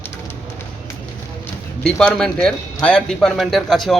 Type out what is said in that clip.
ডিপার্টমেন্টের, হায়ার ডিপার্টমেন্টের কাছেও।